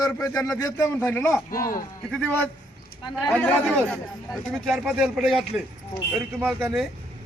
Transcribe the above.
रुपये त्यांना देत नाही म्हणून सांगितलं ना? किती दिवस? 15 दिवस. तर तुम्ही 4-5 हेलपडे घातले तरी तुम्हाला त्याने.